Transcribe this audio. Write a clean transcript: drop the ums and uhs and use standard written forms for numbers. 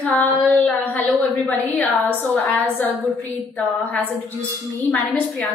Hello everybody. So as Gurpreet has introduced me, my name is Priyanka.